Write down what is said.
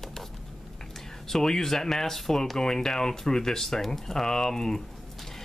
So we'll use that mass flow going down through this thing.